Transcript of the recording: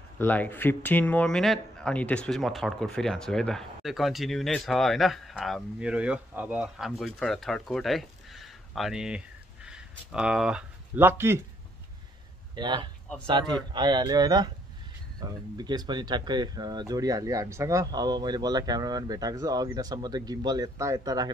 Like 15 more minute, अनि त्यसपछि म थर्ड कोट फेरि हान्छु है त। कन्टिन्यू नै छ होइन मेरो यो। अब I'm going for a third coat है। अनि लक्की यहाँ साथी आइहाल्यो होइन, विकेश पनि ठ्याक्कै जोडिहाल्यो हामीसँग। अब मैले बल्ल क्यामराम्यान भेटाएको छु। अघि नसम्म त गिम्बल यता यता राखेर।